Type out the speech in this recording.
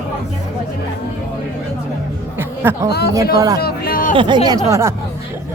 Ingen fara. Ingen fara.